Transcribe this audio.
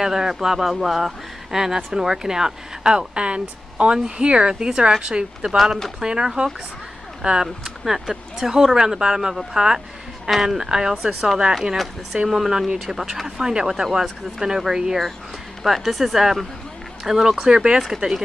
Blah blah blah, and that's been working out. Oh, and on here, these are actually the bottom of the planter hooks, to hold around the bottom of a pot. And I also saw that, you know, the same woman on YouTube. I'll try to find out what that was because it's been over a year. But this is a little clear basket that you can